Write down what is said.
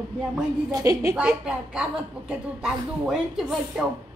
Minha mãe diz assim, vai pra casa porque tu tá doente, vai ter o